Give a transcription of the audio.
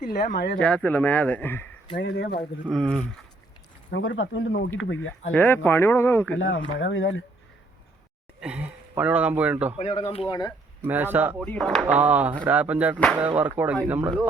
ഇല്ല, മഴ. കേത്തില്ല, മേതെ. മഴ. നമുക്കൊരു 10 മിനിറ്റ് നോക്കിയിട്ട് പെയ്യാ. പണി തുടങ്ങാൻ നമുക്ക്. അല്ല, മഴ പെയ്താൽ. പണി തുടങ്ങാൻ പോയി കേട്ടോ. പണി തുടങ്ങാൻ പോവാണ്. മേശ. പൊടി ഇടാൻ. ആ, രായപ്പൻ ചേട്ടന്റെ വർക്ക് തുടങ്ങി നമ്മൾ.